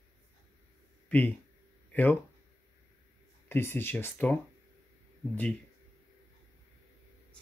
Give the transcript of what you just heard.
PL 1100D.